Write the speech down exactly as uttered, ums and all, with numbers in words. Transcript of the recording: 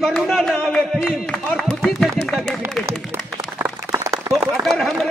करुणा ना आवे फिर और खुशी से जिंदगी बीते। तो अगर हम।